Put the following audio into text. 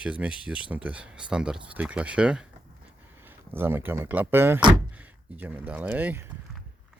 Się zmieści, zresztą to jest standard w tej klasie. Zamykamy klapę. Idziemy dalej.